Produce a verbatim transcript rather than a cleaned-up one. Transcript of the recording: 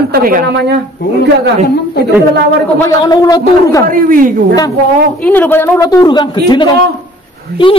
Apa namanya? Enggak, Kang. Itu kelelawar kok kayak ono ulo turu, Kang. Riwi iku. Kang, ini lho kayak ono ulo turu, Kang. Gede Kang. Ini.